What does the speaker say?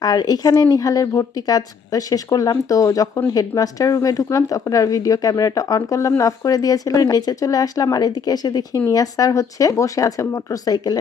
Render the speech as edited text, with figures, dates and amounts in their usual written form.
আর এখানে নিহালের ভর্তি কাজ শেষ করলাম। তো যখন হেডমাস্টার রুমে ঢুকলাম তখন আর ভিডিও ক্যামেরাটা অন করলাম না, অফ করে দিয়েছিলাম। নিচে চলে আসলাম। আর এদিকে এসে দেখি নিয়াজ স্যার হচ্ছে বসে আছে মোটরসাইকেলে।